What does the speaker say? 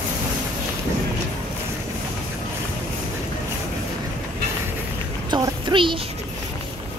Door 3.